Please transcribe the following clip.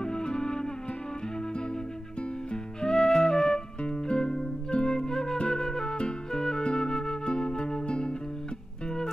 (no speech)